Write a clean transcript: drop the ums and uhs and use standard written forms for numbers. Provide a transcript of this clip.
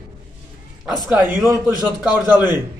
আজকে ইউনিয়ন পরিষদ কার্যালয়ে।